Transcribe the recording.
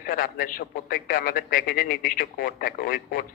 Sir আপনার সব প্রত্যেকটা আমাদের প্যাকেজে নির্দিষ্ট কোড থাকে, ওই কোড।